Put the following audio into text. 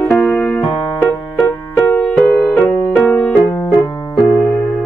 (no speech)